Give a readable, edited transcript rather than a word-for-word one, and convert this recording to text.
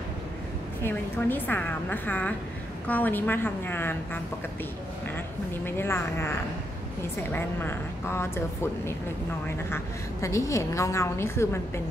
โอเควันนี้วันที่ 3 นะคะ ก็วันนี้มาทำงานตามปกตินะ วันนี้ไม่ได้ลางานมีใส่แว่นมา ก็เจอฝุ่นนิดเล็กน้อยนะคะ แต่ที่เห็นเงาๆนี่คือมันเป็น